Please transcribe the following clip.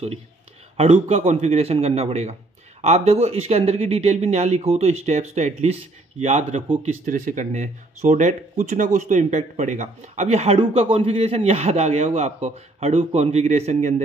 Hadoop का configuration करना पड़ेगा। आप देखो इसके अंदर की डिटेल भी ना लिखो तो स्टेप्स तो एटलीस्ट याद रखो किस तरह से करने हैं, सो that कुछ ना कुछ तो इम्पैक्ट पड़ेगा। अब ये हडूप का कॉन्फ़िगरेशन याद आ गया होगा आपको। हडूप कॉन्फ़िगरेशन के अंदर।